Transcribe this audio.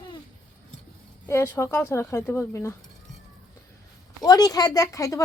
এ সকাল ছাড়া খাইতে পারবি না। ওরই খাই দেখ, খাইতে।